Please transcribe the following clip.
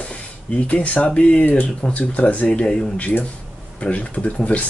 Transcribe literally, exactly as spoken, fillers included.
E quem sabe eu consigo trazer ele aí um dia pra gente poder conversar.